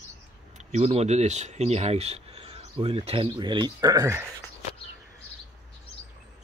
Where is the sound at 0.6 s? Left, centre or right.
Right; by 4.3 s centre.